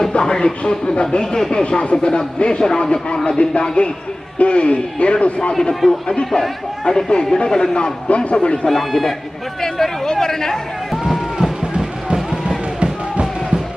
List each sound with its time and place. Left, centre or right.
0.0 s a man's voice: left
1.8 s a man's voice: left
8.6 s a man's voice: centre
12.8 s music: right